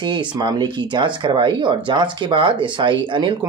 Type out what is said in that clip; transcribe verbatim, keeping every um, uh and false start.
से इस मामले की जांच करवाई और जांच के बाद एसआई अनिल कुमार।